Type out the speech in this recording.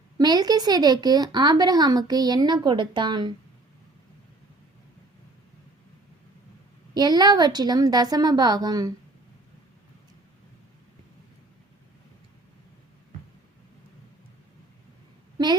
மெல்கிசேதேக்கு ஆபிரகாமுக்கு என்ன கொடுத்தான்? எல்லாவற்றிலும் தசமபாகம்.